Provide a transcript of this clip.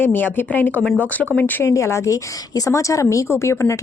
మీ అభిప్రాయాన్ని కామెంట్ బాక్స్లో కామెంట్ చేయండి. అలాగే ఈ సమాచారం మీకు ఉపయోగపడినట్లు.